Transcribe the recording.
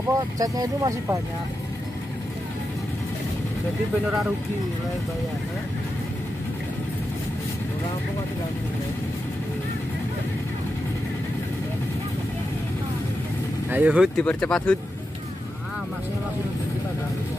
Apa catnya itu masih banyak. Jadi ben ora rugi lek bayar. Ora apa kok tinggal mulai. Ayo Hud, dipercepat Hud. Ah, masnya masih nunggu kita kan.